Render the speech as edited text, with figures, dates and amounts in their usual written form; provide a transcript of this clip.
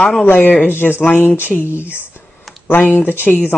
Final layer is just laying the cheese.